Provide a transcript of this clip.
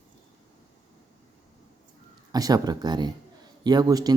अशा प्रकारे या गोष्टी.